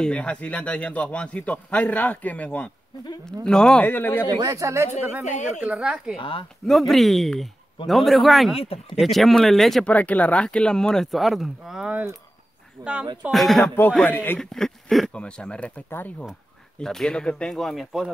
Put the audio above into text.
Es así le anda diciendo a Juancito, ay, rásqueme, Juan. No. Le voy a echar leche también, me dijeron que la rasque. Ah. No, hombre. No, hombre, Juan. Echémosle leche para que la rasque el amor a Estuardo. Tampoco. Tampoco, Eri. Comencé a respetar, hijo. Estás viendo que tengo a mi esposa.